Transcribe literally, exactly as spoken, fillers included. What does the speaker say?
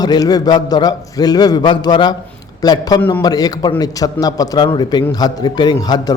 Railway વિભાગ દ્વારા railway વિભાગ દ્વારા પ્લેટફોર્મ નંબર એક પરની છતના પતરાનું રિપેરિંગ હાથ રિપેરિંગ હાથ ધરવામાં.